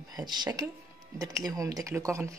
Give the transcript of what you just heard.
بهذا الشكل. درت ليهم داك le corn.